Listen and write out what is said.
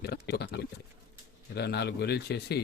ఇలా 4 గోళీలు చేసి.